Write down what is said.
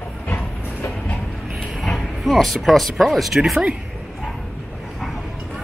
Oh, surprise, surprise, duty free.